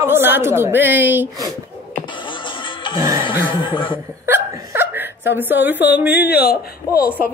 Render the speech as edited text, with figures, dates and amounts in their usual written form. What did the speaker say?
Olá, tudo bem? Salve, salve, família! Oh, salve.